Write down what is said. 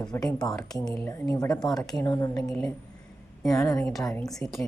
എവിടെയും പാർക്കിംഗ് ഇല്ല. ഇനി ഇവിടെ പാർക്ക് ചെയ്യണമെന്നുണ്ടെങ്കിൽ ഞാനിറങ്ങി ഡ്രൈവിംഗ് സീറ്റിൽ.